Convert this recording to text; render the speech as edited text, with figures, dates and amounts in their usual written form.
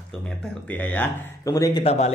1 meter dia ya. Kemudian kita balik.